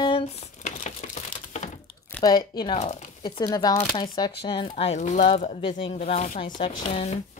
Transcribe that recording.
But, you know, it's in the Valentine's section. I love visiting the Valentine's section.